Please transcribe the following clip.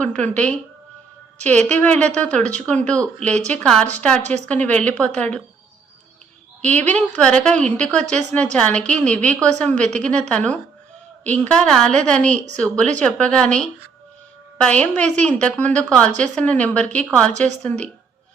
కుంటుంటే చేతి వేళ్లతో తుడుచుకుంటూ లేచి కారు స్టార్ట్ చేసుకుని వెళ్ళిపోతాడు. ఈవినింగ్ త్వరగా ఇంటికొచ్చేసిన జానకి నివి కోసం వెతికిన తను ఇంకా రాలేదని సుబ్బులు చెప్పగానే భయం వేసి ఇంతకుముందు కాల్ చేసిన నెంబర్కి కాల్ చేస్తుంది.